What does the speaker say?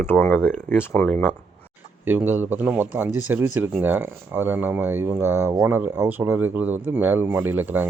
விட்டுருவாங்க. அது யூஸ் பண்ணலைன்னா. இவங்க இதில் பார்த்தீங்கன்னா மொத்தம் 5 சர்வீஸ் இருக்குங்க. அதில் நம்ம இவங்க owner, house owner இருக்கிறது வந்து மேல் மாடியில் இருக்கிறாங்க.